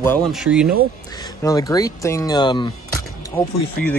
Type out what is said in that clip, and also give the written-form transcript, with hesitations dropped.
Well, I'm sure you know. Now the great thing, hopefully for you, the